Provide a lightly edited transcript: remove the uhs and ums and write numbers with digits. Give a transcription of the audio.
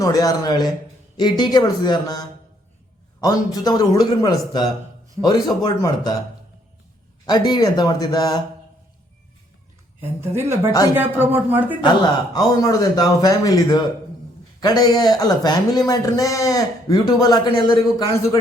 ನೋಡಿ ಯಾರನ್ನ ಹೇಳಿ, ಈ ಟೀಕೆ ಬಳಸುದು ಯಾರನ್ನ? ಅವನ್ ಸುತ್ತಮುತ್ತ ಹುಡುಗರನ್ನ ಬಳಸ್ತಾ, ಅವ್ರಿಗೆ ಸಪೋರ್ಟ್ ಮಾಡ್ತಾ. ಆ ಡಿವಿ ಅಂತ ಮಾಡ್ತಿದ್ದ? ಎಂತದಿಲ್ಲ, betting app promote ಮಾಡ್ತಿದ್ದ. ಅಲ್ಲ, ಅವ್ನು ಮಾಡೋದೆಂತ? ಅವನ ಫ್ಯಾಮಿಲಿದು ಕಡೆಗೆ ಅಲ್ಲ, ಫ್ಯಾಮಿಲಿ ಮ್ಯಾಟ್ರನ್ನೇ ಯೂಟ್ಯೂಬಲ್ಲಿ ಹಾಕೊಂಡು ಎಲ್ಲರಿಗೂ ಕಾಣಿಸು.